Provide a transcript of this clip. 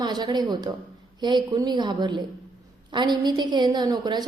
माझ्याकडे होतं. हे ऐकून मी घाबरले आणि मी ते खेळणं नोकराच्या.